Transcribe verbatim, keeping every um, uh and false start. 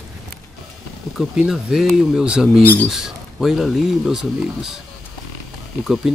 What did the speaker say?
O Campina veio, meus amigos. Olha ele ali, meus amigos. O Campina.